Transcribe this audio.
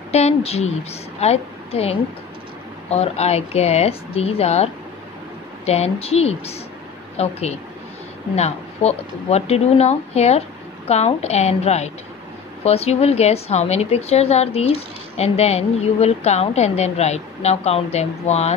10 jeeps. I think or I guess these are 10 jeeps. Okay, now for what to do now here? Count and write. First you will guess how many pictures are these, and then you will count and then write. Now count them. 1,